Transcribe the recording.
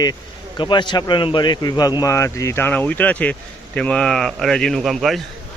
કપાસ છાપરા નંબર 1 વિભાગમાં જે ધાણા ઉતર્યા છે તેમાં હરાજીનું કામકાજ.